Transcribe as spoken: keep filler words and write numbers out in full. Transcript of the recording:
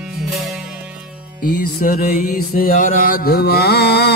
Isar ઈસ આરાધવા.